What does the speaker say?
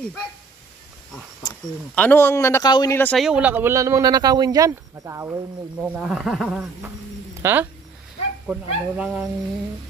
Ah, pating. Ano ang nanakawin nila sa'yo? Wala namang nanakawin dyan. Nakawin mo nga. Ha? Kung ano lang ang.